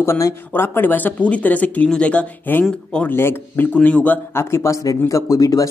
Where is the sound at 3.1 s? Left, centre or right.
Left.